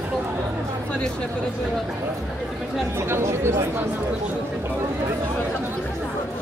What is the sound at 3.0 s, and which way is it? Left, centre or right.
Speech, right.